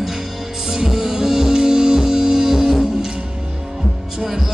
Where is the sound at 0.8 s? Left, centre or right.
Centre.